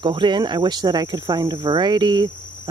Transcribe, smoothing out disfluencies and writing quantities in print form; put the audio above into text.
Golden. I wish that I could find a variety.